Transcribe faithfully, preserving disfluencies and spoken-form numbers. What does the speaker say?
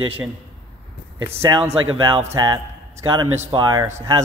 Condition. It sounds like a valve tap. It's got a misfire. It has